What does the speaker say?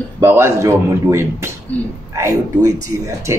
Bakwazi njengomuntu wempi. Hayi, uDo It uyathetha.